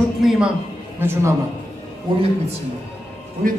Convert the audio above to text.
Najprisutnijima među nama, umjetnicima.